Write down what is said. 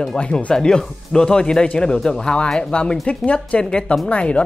Của anh hùng xạ điêu. Đùa thôi, thì đây chính là biểu tượng của Huawei ấy. Và mình thích nhất trên cái tấm này đó.